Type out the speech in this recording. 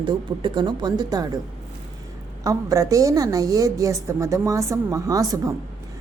పుట్టుకను పొందుతాడు. అవ్రతేన నయేద్యస్తు మధుమాసం మహాశుభం.